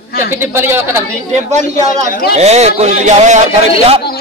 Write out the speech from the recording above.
एक डिब्बा लिया कर दे। डिब्बा लिया। ए, कुछ लियावा यार, घरे जा।